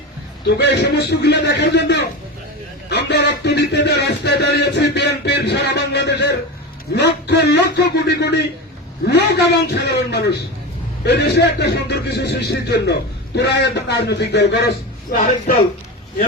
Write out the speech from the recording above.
তোকে এই সমস্ত গুলো দেখার জন্য আমরা রক্ত দিতে যে রাস্তায় দাঁড়িয়েছি, বিএনপির সারা বাংলাদেশের লক্ষ লক্ষ কোটি কোটি লোক এবং সাধারণ মানুষ এদেশে একটা সুন্দর কিছু সৃষ্টির জন্য। তোরা একটা রাজনৈতিক দল করস, আরেক দল।